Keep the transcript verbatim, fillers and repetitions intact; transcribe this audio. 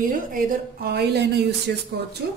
మీరు either oil అయినా use చేసుకోవచ్చు.